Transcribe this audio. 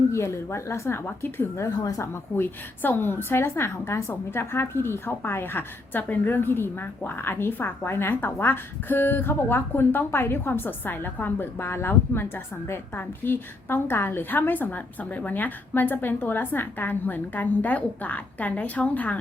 เยียนหรือว่าลักษณะว่าคิดถึงก็เลยโทรศัพท์มาคุย ส่งใช้ลักษณะของการส่งมิตรภาพที่ดีเข้าไปค่ะ จะเป็นเรื่องที่ดีมากกว่า อันนี้ฝากไว้นะ แต่ว่าคือเขาบอกว่าคุณต้องไปด้วยความสดใสและความเบิกบานแล้วมันจะสำเร็จตามที่ต้องการ หรือถ้าไม่สำเร็จวันนี้มันจะเป็นตัวลักษณะการเหมือนกันได้โอกาสการได้ช่องทาง